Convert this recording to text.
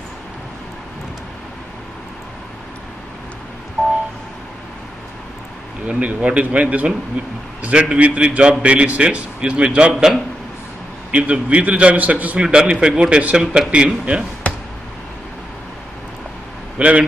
What is my this one? ZV3 job daily sales. Is my job done? If the V3 job is successfully done, if I go to SM13, yeah, will have